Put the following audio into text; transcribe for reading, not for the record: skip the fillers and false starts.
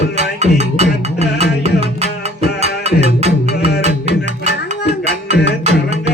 வாங்கி கட்டாயம் நாமாரே தங்கரத்தினமே கண்ணு கலங்க.